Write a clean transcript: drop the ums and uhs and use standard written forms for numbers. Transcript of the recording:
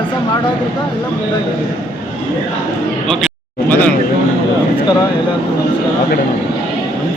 ಕೆಲಸ ಮಾಡೋದ್ರಿಂದ ಎಲ್ಲ ಮುಂದಾಗಿದ್ದೀವಿ. ಓಕೆ, ಮಾತಾಡೋಣ. ನಮಸ್ಕಾರ, ಎಲ್ಲರಿಗೂ ನಮಸ್ಕಾರ. ನಮ್ಮ.